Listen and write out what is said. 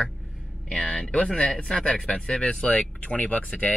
And it wasn't that, it's not that expensive. It's like 20 bucks a day.